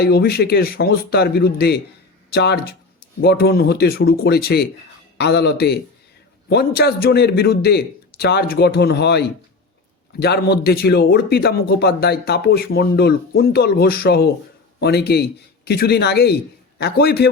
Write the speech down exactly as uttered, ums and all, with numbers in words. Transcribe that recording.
অভিষেকের সংস্থার বিরুদ্ধে চার্জ গঠন হতে শুরু করেছে আদালতে। পঞ্চাশ জনের বিরুদ্ধে চার্জ গঠন হয়, যার মধ্যে ছিল অর্পিতা মুখোপাধ্যায়, তাপস মণ্ডল, কুন্তল ঘোষ সহ অনেকেই। কিছুদিন আগেই একই।